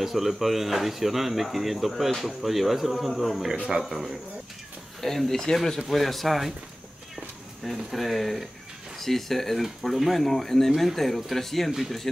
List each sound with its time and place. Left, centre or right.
0.0 s speech: centre
3.5 s a man's voice: centre
5.0 s speech: centre
7.6 s speech: centre